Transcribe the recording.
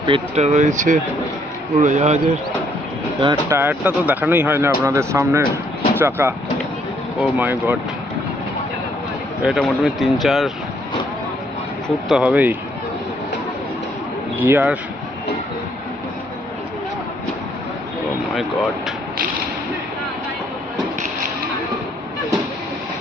পেটটা রয়েছে উড়োজাহাজের। টায়ারটা তো দেখানোই হয় না আপনাদের, সামনের চাকা। ও মাই গড, এটা মোটামুটি 3-4 ফুট তো হবেই। গিয়ার, ও মাই গড।